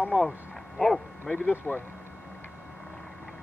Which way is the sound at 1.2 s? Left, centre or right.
Left.